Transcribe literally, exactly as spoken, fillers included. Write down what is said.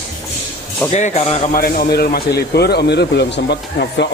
Oke, karena kemarin Om Irul masih libur, Om Irul belum sempat ngevlog.